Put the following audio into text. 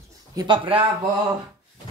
Chyba brawo!